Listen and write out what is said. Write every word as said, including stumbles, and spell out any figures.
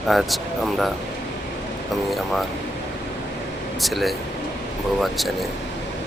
আজ আমরা, আমি আমার ছেলে বউ বাচ্চা নিয়ে।